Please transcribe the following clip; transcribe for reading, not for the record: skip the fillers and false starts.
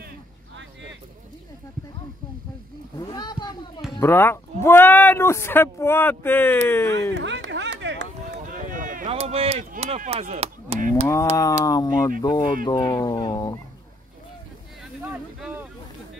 Bravo! Bă, nu se poate! Haide, haide! Bravo băieți, bună fază! Mamă, Dodo!